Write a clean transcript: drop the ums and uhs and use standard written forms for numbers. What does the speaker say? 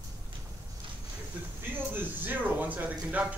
If the field is zero inside the conductor,